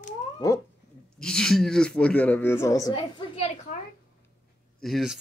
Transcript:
Oh, you just flicked that up. That's awesome. I flicked at a card? You just.